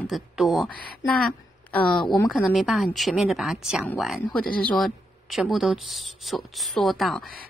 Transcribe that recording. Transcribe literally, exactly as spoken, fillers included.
的多。那呃，我们可能没办法很全面的把它讲完，或者是说全部都说说到。